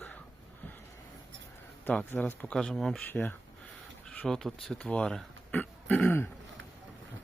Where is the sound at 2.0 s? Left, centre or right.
Left.